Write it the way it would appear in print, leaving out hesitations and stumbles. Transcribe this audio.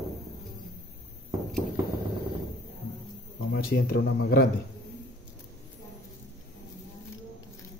Vamos a ver si entra una más grande.